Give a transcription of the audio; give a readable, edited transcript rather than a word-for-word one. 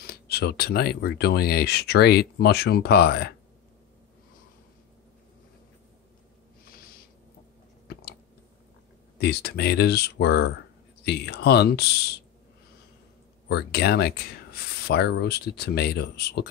So tonight we're doing a straight mushroom pie. These tomatoes were the Hunt's organic fire roasted tomatoes. Look